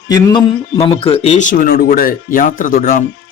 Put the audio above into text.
ഇന്നും നമുക്ക് യേശുവിനോടുകൂടെ യാത്ര തുടരാം.